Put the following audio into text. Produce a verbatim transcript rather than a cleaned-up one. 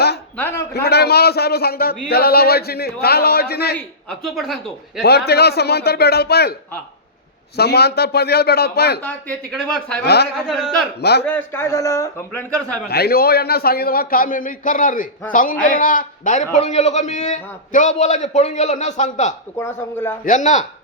नाही, नाही, तुम्ही डायरेक्ट मला साहेब सांगता मी असेल त्याला लावायची नाही. तेव्हा का लावायची नाही? अचूक पण सांगतो. या चार लोकांसमोर प्रत्येकाला समांतर भेटायला पाहिजे. हा. समांतर प्रत्येकाला भेटायला पाहिजे. समानता ते तिकडे बघ, साहेबांकडे कंप्लेंट कर. मग सुरेश, काय झालं? कंप्लेंट कर साहेबांकडे. काही नाही हो, यांना सांगितलं मग काम आहे, मी करणार नाही सांगून गेलो ना, डायरेक्ट पळून गेलो का मी? तेव्हा बोलायचे पळून गेलो ना सांगता. तू कोणा सांगून गेला? यांना.